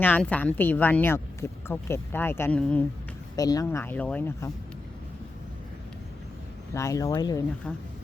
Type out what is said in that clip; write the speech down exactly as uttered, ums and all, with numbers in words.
งานสามสี่วันเนี่ยเก็บเขาเก็บได้กันเป็นตั้งหลายร้อยนะคะ หลายร้อยเลยนะคะ